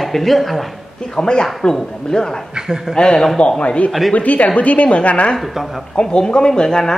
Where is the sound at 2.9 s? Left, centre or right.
Left.